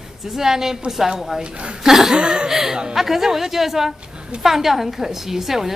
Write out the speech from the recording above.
只是按呢不甩我而已啊。啊，可是我就觉得说放掉很可惜，所以我就。